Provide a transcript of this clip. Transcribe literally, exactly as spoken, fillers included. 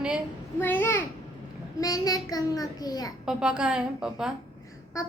मैंने मैंने कंगा KIA. पापा कहाँ है? पापा?